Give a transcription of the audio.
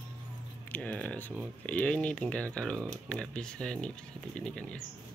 Ya, semoga ya ini tinggal kalau nggak bisa ini bisa diginikan ya.